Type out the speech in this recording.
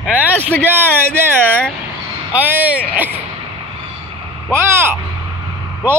That's the guy right there. I mean, wow. Well,